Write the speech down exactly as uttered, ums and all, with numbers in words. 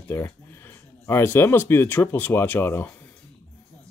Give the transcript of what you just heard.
There. All right, so that must be the triple swatch auto.